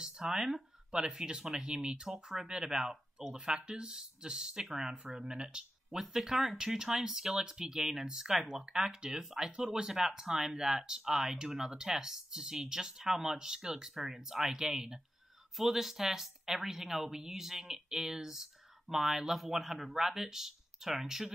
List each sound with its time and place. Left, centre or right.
0.0 s speech: centre
5.9 s speech: centre